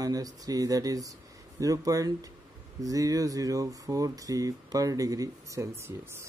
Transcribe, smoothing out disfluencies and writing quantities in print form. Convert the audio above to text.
Minus 3, that is 0.0043 per degree Celsius.